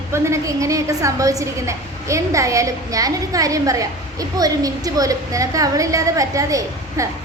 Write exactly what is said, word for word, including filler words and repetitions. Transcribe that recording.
ഇപ്പം നിനക്ക് ഇങ്ങനെയൊക്കെ സംഭവിച്ചിരിക്കുന്നത്. എന്തായാലും ഞാനൊരു കാര്യം പറയാം, ഇപ്പോൾ ഒരു മിനിറ്റ് പോലും നിനക്ക് അവളില്ലാതെ പറ്റാതെ.